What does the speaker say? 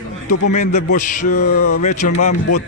To pomeni, da boš več ali manj bo.